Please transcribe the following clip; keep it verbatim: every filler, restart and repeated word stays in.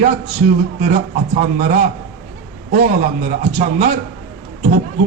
Çığlıkları atanlara, o alanları açanlar toplum.